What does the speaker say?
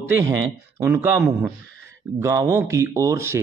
हैं, उनका मुंह गांवों की ओर से।